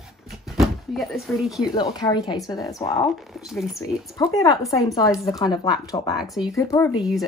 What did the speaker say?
You get this really cute little carry case with it as well, which is really sweet. It's probably about the same size as a kind of laptop bag, so you could probably use it.